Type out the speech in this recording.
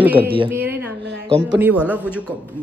कर दिया। मेरे नाम लगाया। कंपनी वाला वो जो।